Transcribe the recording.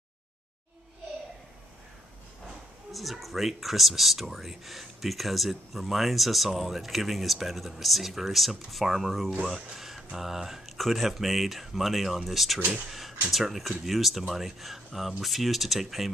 This is a great Christmas story because it reminds us all that giving is better than receiving. This very simple farmer who could have made money on this tree and certainly could have used the money, refused to take payment.